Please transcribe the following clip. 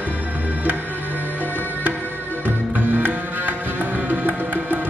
(no speech)